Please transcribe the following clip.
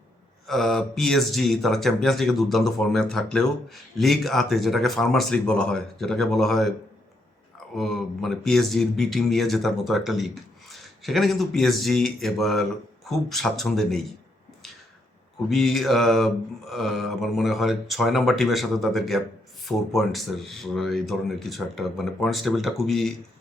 PSG তারা champions লিগে দুর্দান্ত ফর্মে থাকলেও লিগ আতে, যেটাকে ফার্মার্স লিগ বলা হয়, যেটাকে বলা হয় মানে পিএসজির বি টিম নিয়ে জেতার মতো একটা লিগ, সেখানে কিন্তু পিএসজি এবার খুব স্বাচ্ছন্দ্যে নেই। খুবই আমার মনে হয় 6 নম্বর টিমের সাথে তাদের গ্যাপ 4 পয়েন্টসের এই ধরনের কিছু একটা, মানে পয়েন্টস টেবিলটা খুবই।